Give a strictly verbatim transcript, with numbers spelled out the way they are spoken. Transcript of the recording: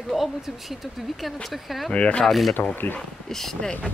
We moeten misschien toch de weekenden teruggaan. Nee, jij gaat niet met de hockey. Is, nee.